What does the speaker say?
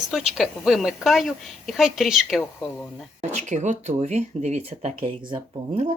Листочки вимикаю і хай трішки охолоне. Кабачки готові. Дивіться, так я їх заповнила.